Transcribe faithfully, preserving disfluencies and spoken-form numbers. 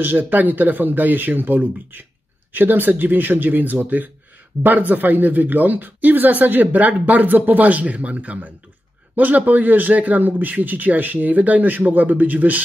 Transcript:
Że tani telefon daje się polubić. siedemset dziewięćdziesiąt dziewięć złotych, bardzo fajny wygląd i w zasadzie brak bardzo poważnych mankamentów. Można powiedzieć, że ekran mógłby świecić jaśniej, wydajność mogłaby być wyższa.